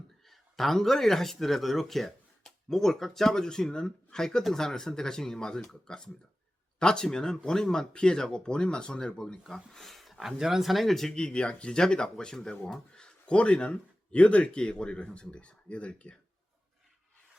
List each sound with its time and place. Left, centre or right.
0.3 s speech: centre
11.1 s speech: centre